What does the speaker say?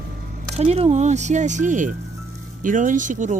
천일홍은 씨앗이 이런 식으로.